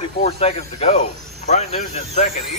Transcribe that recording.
44 seconds to go. Brian Nugent second.